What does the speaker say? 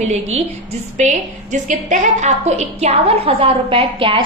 मिलेगी, जिसके तहत आपको 51,000 रुपए कैश।